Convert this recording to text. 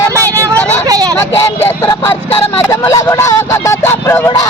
మాకేం చేస్తారో పరిష్కారం. అసములో కూడా ఒక గతప్పుడు కూడా.